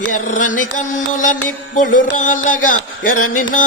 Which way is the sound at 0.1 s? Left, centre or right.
Left.